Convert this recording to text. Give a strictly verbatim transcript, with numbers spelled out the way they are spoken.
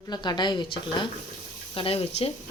கடாய் வச்சுக்கலாம். கடாய் வச்சு.